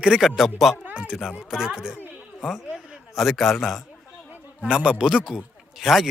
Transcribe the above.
ಡಬ್ಬ ಅಂತೀನಿ ನಾನು ಪದೇ ಪದೇ. ಆದ ಕಾರಣ ನಮ್ಮ ಬದುಕು ಹೇಗೆ.